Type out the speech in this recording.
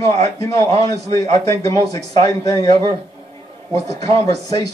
Honestly, I think the most exciting thing ever was the conversation.